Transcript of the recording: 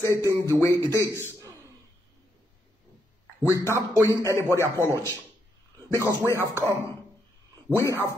Say things the way it is without owing anybody apology. Because we have come. We have.